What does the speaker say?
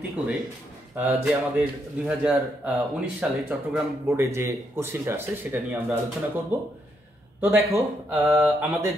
করে যে আমাদের 2019 সালে চট্টগ্রাম বোর্ডে যে কোশ্চেনটা আসে সেটা নিয়ে আমরা আলোচনা করব। তো দেখো, আমাদের